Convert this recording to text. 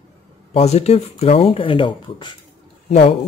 Positive, ground and output. Now